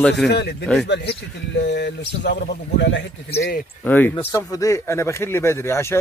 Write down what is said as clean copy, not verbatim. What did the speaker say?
الله يكرمك. خالد، بالنسبة لحته الأستاذ عمرو برضه بيقول على حتة الايه؟ ان الصنف ده أنا بخلي بدري عشان.